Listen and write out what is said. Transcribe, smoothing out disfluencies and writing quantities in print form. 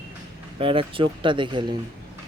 পায়রার চোখটা দেখে নিন।